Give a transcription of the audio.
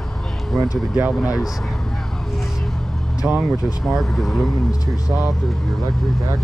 Went to the galvanized tongue, which is smart because aluminum is too soft. There's your electric.